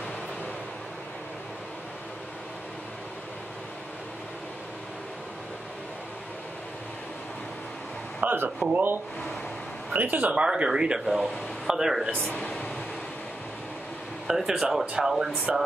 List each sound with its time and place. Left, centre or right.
8.2 s a sound: right
8.7 s speech: right
10.4 s speech: centre
12.4 s speech: left
14.2 s speech: centre